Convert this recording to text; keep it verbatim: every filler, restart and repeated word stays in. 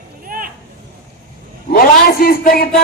Molasses ತೆಗಿತಾರ.